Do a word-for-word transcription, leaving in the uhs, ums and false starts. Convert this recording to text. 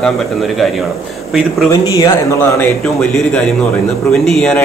പറ്റുന്ന ഒരു കാര്യമാണ്. അപ്പോൾ ഇത് പ്രിവെന്റ് ചെയ്യുക എന്നുള്ളതാണ് ഏറ്റവും വലിയൊരു കാര്യം എന്ന് പറയുന്നത്. പ്രിവെന്റ് ചെയ്യാനായിട്ട്.